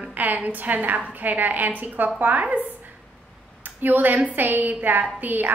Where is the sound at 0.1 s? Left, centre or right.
Right.